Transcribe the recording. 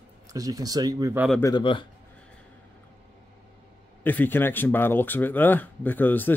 As you can see, we've had a bit of a iffy connection by the looks of it there, because